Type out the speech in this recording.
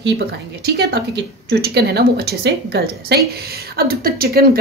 ही पकाएंगे, ठीक है, ताकि जो चिकन है ना वो अच्छे से गल जाए। सही। अब जब तक चिकन